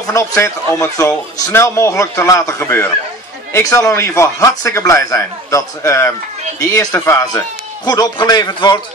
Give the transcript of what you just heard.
Bovenop zit om het zo snel mogelijk te laten gebeuren. Ik zal in ieder geval hartstikke blij zijn dat die eerste fase goed opgeleverd wordt.